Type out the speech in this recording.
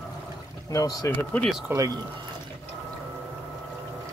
Não seja por isso, coleguinha.